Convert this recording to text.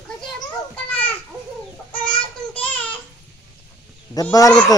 దెబ్బ తగులుతుంది.